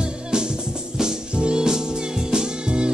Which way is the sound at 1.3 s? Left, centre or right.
Right.